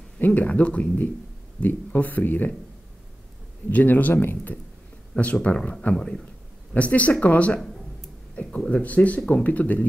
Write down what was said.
È in grado quindi di offrire generosamente la sua parola amorevole. La stessa cosa, ecco, lo stesso compito del